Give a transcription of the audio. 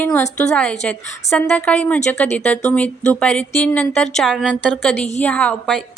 वस्तू जाळायच्या आहेत. संध्याकाळी म्हणजे कधी, तर तुम्ही दुपारी 3 नंतर 4 नंतर कधीही हा उपाय.